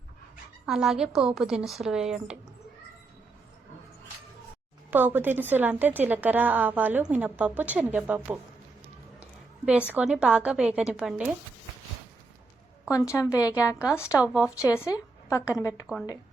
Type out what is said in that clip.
అలాగే పోపు దినుసులు వేయండి. పోపు దినుసులు అంటే జీలకర్ర, ఆవాలు, మినప్పప్పు, శనగపప్పు వేసుకొని బాగా వేగనివ్వండి. కొంచెం వేగాక స్టవ్ ఆఫ్ చేసి పక్కన పెట్టుకోండి.